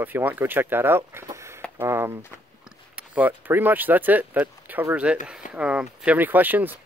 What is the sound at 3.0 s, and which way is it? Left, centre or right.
Speech, right.